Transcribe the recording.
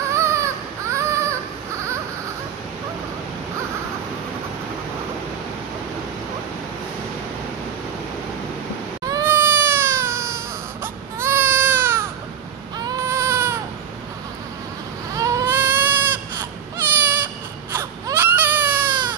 (no speech)